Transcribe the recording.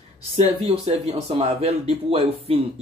Sèvi yo sèvi ansanm avè l, depi w wè yo fin.